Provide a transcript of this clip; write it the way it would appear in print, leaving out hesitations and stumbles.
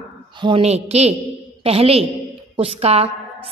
होने के पहले उसका।